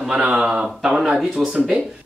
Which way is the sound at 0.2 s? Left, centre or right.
Centre.